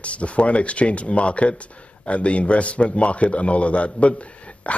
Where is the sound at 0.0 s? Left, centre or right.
Left.